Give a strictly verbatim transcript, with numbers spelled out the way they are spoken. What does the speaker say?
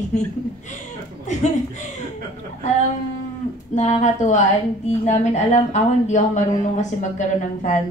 Um, nakakatuwa. Hindi namin alam. Ako, hindi ako marunong kasi magkaroon ng fan.